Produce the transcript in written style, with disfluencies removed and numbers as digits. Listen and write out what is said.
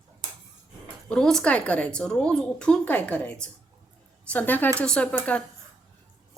रोज काय करायचं, रोज उठून काय करायचं, संध्याकाळच्या स्वयंपाकात.